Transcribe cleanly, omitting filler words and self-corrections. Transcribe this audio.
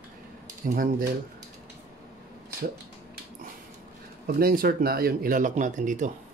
Yung handle. So, pag na-insert na, ayun, ilalak natin dito.